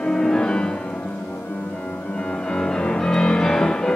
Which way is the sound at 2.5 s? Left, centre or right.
Left.